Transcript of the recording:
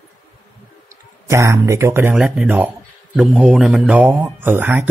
Chạm để cho cái đèn led này đỏ. Đồng hồ này mình đo ở hai.